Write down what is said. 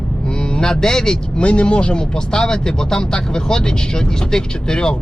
На 9 ми не можемо поставити, бо там так виходить, що із тих 4